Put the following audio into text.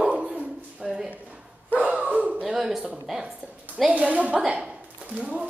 Ja, jag vet. Men det var ju med Stockholm Dance typ. Nej, jag jobbade. Ja.